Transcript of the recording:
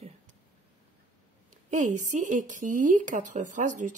Et ici, écris quatre phrases de.